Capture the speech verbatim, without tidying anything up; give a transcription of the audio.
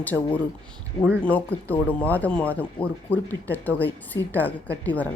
ஒரு உள் நோக்கத்தோடு மாதம் மாதம் ஒரு குறிப்பிட்ட தொகை சீட்டாக கட்டி வரலாம்.